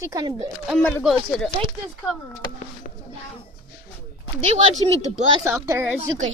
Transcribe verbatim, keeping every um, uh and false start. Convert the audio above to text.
Kind of. I'm gonna go to the. Take this cover. They want to meet the blacks out there, as you can.